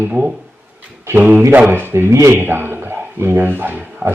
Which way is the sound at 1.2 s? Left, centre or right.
Right.